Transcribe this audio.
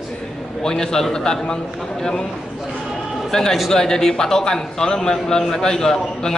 Poinnya selalu ketat, emang saya nggak juga jadi patokan, soalnya melawan mereka juga.